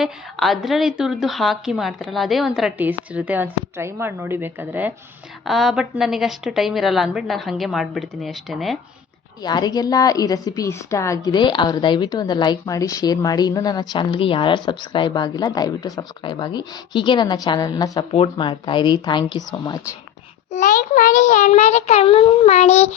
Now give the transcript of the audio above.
ಅದರಲ್ಲಿ ತುರಿದು ಹಾಕಿ ಮಾಡ್ತಾರಲ್ಲ, ಅದೇ ಒಂಥರ ಟೇಸ್ಟ್ ಇರುತ್ತೆ. ಒಂದು ಟ್ರೈ ಮಾಡಿ ನೋಡಿ ಬೇಕಾದರೆ. ಬಟ್ ನನಗಷ್ಟು ಟೈಮ್ ಇರಲ್ಲ ಅಂದ್ಬಿಟ್ಟು ನಾನು ಹಾಗೆ ಮಾಡಿಬಿಡ್ತೀನಿ ಅಷ್ಟೇ. ಯಾರಿಗೆಲ್ಲ ಈ ರೆಸಿಪಿ ಇಷ್ಟ ಆಗಿದೆ ಅವರು ದಯವಿಟ್ಟು ಒಂದು ಲೈಕ್ ಮಾಡಿ, ಶೇರ್ ಮಾಡಿ. ಇನ್ನೂ ನನ್ನ ಚಾನಲ್ಗೆ ಯಾರ್ಯಾರು ಸಬ್ಸ್ಕ್ರೈಬ್ ಆಗಿಲ್ಲ, ದಯವಿಟ್ಟು ಸಬ್ಸ್ಕ್ರೈಬ್ ಆಗಿ. ಹೀಗೆ ನನ್ನ ಚಾನಲ್ನ support ಮಾಡ್ತಾಯಿರಿ. Thank you so much. Like ಮಾಡಿ, ಶೇರ್ ಮಾಡಿ, ಕಮೆಂಟ್ ಮಾಡಿ.